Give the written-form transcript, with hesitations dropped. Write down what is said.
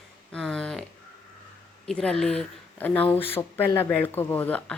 ಇದರಲ್ಲಿ ನಾವು ಸೊಪ್ಪೆಲ್ಲ ಬೆಳ್ಕೋಬೋದು.